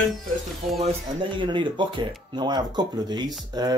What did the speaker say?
First and foremost, and then you're going to need a bucket. Now I have a couple of these.